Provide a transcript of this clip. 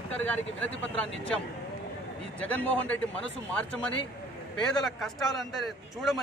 గారికి వినతి పత్రాన్ని ఇచ్చాం. ఈ జగన్మోహన్ రెడ్డి మనసు మార్చమని, పేదల కష్టాలందరి చూడమని.